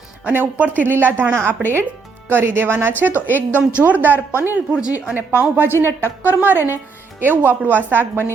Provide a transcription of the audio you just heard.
અને ઉપરથી લીલા ધાણા આપણે એડ કરી દેવાના છે. તો એકદમ જોરદાર પનીર ભુરજી અને પાઉંભાજીને ટક્કર મારે ને એવું આપણું આ શાક બની.